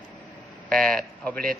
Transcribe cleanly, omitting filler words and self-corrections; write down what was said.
8. Operator.